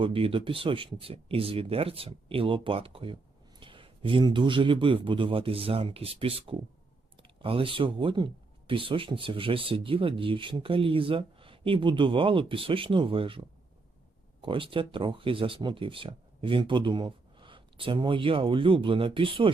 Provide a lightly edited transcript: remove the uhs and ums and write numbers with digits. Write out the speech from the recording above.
Побіг до пісочниці із відерцем і лопаткою. Він дуже любив будувати замки з піску. Але сьогодні в пісочниці вже сиділа дівчинка Ліза і будувала пісочну вежу. Костя трохи засмутився. Він подумав: це моя улюблена пісочниця.